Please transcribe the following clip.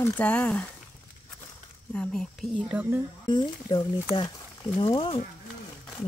จ้า งามแฮง พี้อีกดอกหนึ่ง เอ้ย ดอกนี้จ้า พี่น้อง